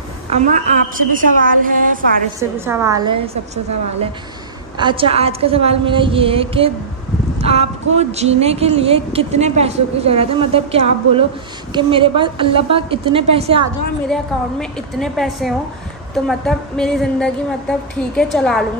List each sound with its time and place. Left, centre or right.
0.3 s a woman's voice: right
2.5 s a woman's voice: centre
4.7 s a woman's voice: centre
7.3 s a sound: right
7.9 s a woman's voice: right
14.0 s a woman's voice: centre